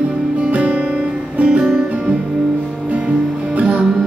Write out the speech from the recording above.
让。